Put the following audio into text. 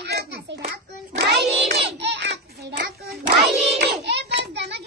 आकाशे ढाकून भैलिनी, ए आकाशे ढाकून भैलिनी, ए बस्दामा।